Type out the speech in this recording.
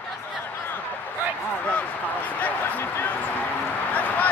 Ah, that was possible.